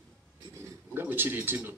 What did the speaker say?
Nga bwe kiri nti nno.